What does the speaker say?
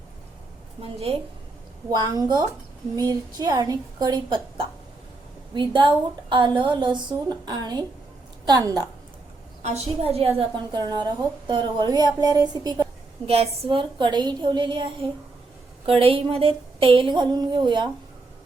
म्हणजे वांग, मिरची आणि कढीपत्ता, विदाऊट आलं, लसूण आणि कांदा अशी भाजी आज आपण करणार आहोत. तर वळूया आपल्या रेसिपी. गॅसवर कढई ठेवलेली आहे. कढईमध्ये तेल घालून घेऊया.